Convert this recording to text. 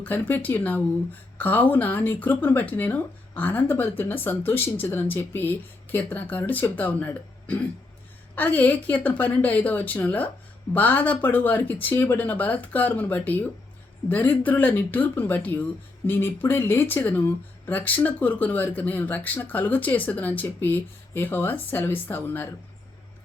కనిపెట్టి ఉన్నావు, కావున నీ కృపను బట్టి నేను ఆనందపడుతున్న సంతోషించదనని చెప్పి కీర్తనాకారుడు చెబుతా ఉన్నాడు. అలాగే కీర్తన 12:5 వచనంలో బాధపడు వారికి చేయబడిన బలాత్కారమును బట్టి దరిద్రుల నిట్టూర్పును బట్టి నేను ఇప్పుడే లేచెదను, రక్షణ కోరుకుని వారికి నేను రక్షణ కలుగ చేసేదనని చెప్పి యెహోవా సెలవిస్తూ ఉన్నారు.